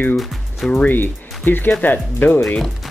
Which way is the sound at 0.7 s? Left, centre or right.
Left.